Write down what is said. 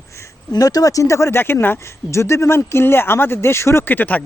নতুবা চিন্তা করে দেখেন না, যুদ্ধ বিমান কিনলে আমাদের দেশ সুরক্ষিত থাকবে।